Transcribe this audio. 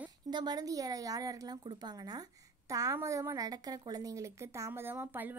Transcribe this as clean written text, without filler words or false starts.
இந்த மருந்து யார் யாருக்கெல்லாம் கொடுப்பாங்கன்னா, தாமதமாக நடக்கிற குழந்தைங்களுக்கு, தாமதமாக பல்.